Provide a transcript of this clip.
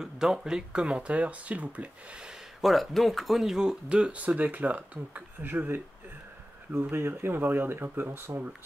Dans les commentaires, s'il vous plaît. Voilà, donc au niveau de ce deck là, donc je vais l'ouvrir et on va regarder un peu ensemble.